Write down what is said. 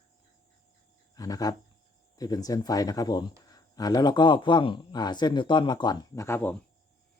นะครับ ที่เป็นเส้นไฟนะครับผมแล้วเราก็พ่วงเส้น neutral มาก่อนนะครับผม